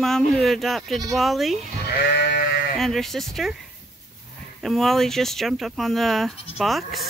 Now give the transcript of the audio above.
Mom who adopted Wally and her sister. And Wally just jumped up on the box.